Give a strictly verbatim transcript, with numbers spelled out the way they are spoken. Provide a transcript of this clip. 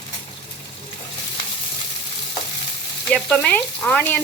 எப்பவுமே ஆனியன்.